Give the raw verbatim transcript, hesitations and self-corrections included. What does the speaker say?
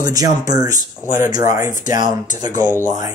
The Jumpers led a drive down to the goal line.